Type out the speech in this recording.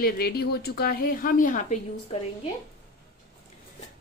Ready हो चुका है। हम यहाँ पे यूज करेंगे।